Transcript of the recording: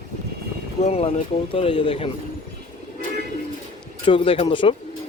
পুরান লাইনের কবুতর, এই যে দেখেন চোখ দেখেন দর্শক।